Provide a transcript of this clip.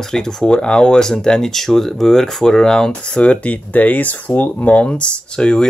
3 to 4 hours, and then it should work for around 30 days, full months. So you will